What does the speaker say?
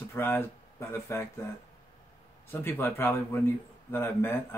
Surprised by the fact that some people I probably wouldn't, that I've met, I